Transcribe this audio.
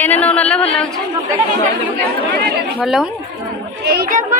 ଏନେ ନଉ ନହେଲେ ଭଲ ଲାଗୁଛି। ଭଲ ଲାଗୁନି? ଏଇଟା।